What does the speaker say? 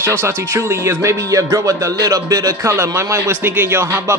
Shows how she truly is. Maybe a girl with a little bit of color. My mind was thinking, yo, how about